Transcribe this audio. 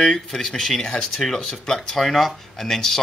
For this machine it has two lots of black toner and then